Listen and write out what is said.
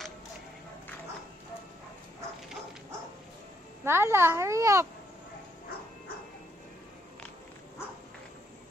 Nala, hurry up.